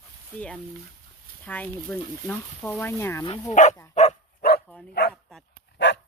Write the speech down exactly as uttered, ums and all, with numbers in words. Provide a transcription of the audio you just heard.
สิอัน ทายให้เบิ่งอีกเนาะเพราะว่าหญ้ามันหกจ้ะ ขออนุญาตตัด